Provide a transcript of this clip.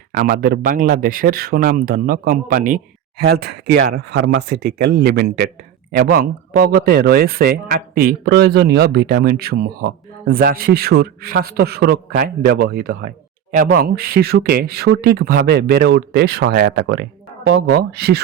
আমাদের বাংলাদেশের সুনামধন্য company health care pharmaceutical limited. এবং পগতে রয়েছে ৮টি প্রয়োজনীয় ভিটামিনসমূহ, যা শিশুর স্বাস্থ্য সুরক্ষায় ব্যবহৃত হয় এবং শিশুকে সঠিকভাবে বেড়ে উঠতে সহায়তা করে। পগ শিশু।